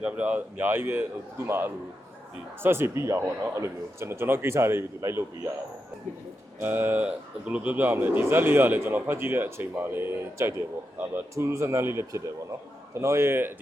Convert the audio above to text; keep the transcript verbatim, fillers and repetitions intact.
ဒါပြီးတော့အများကြီးပဲသူ့မှာအဲ့လိုဒီ stress တွေပြီးတာပေါ့နော်အဲ့လိုမျိုးကျွန်တော်ကျွန်တော်ကိစ္စတွေသူလိုက်လုပ်ပေးရတာပေါ့။အဲဘယ်လိုပြောပြရမလဲဒီဇာတ်လေးကလည်းကျွန်တော်ဖတ်ကြည့်တဲ့အချိန်မှာလည်းကြိုက်တယ်ပေါ့။အဲ့တော့ထူးထူးဆန်းဆန်းလေးလည်းဖြစ်တယ်ပေါ့နော်ကျွန်တော်ရဲ့။